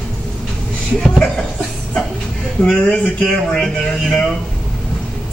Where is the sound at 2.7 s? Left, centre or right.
Left.